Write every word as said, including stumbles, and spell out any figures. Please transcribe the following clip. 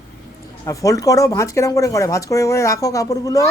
আর fold করো, ভাঁজ কিরম করে করে, ভাঁজ করে করে রাখো কাপড়গুলো।